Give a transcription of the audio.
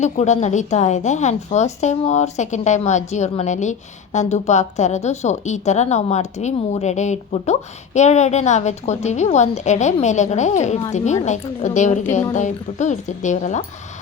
ಕೂಡ ನಡೀತಾ ಇದೆ. And first time or second time ಅಜ್ಜಿಯವ್ರ ಮನೇಲಿ ನಾನು ಧೂಪ ಹಾಕ್ತಾ ಇರೋದು. ಸೊ ಈ ಥರ ನಾವು ಮಾಡ್ತೀವಿ. ಮೂರು ಎಡೆ ಇಟ್ಬಿಟ್ಟು ಎರಡು ಎಡೆ ನಾವು ಎತ್ಕೋತೀವಿ, ಒಂದು ಎಡೆ ಮೇಲೆಗಡೆ ಇಡ್ತೀವಿ, ಲೈಕ್ ದೇವರಿಗೆ ಅಂತ ಇಟ್ಬಿಟ್ಟು ಇಡ್ತೀವಿ ದೇವರೆಲ್ಲ.